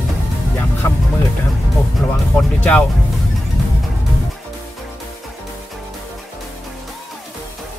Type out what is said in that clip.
ยามค่ำมืดนะครับโอ้ระวังคนด้วยเจ้า